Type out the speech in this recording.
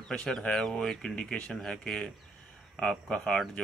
Pressure है वो एक इंडिकेशन है कि आपका हार्ट जो।